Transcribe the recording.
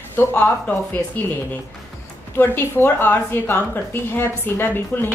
तो आप top face की ले लें। 24 आवर्स ये काम करती है, पसीना बिल्कुल नहीं।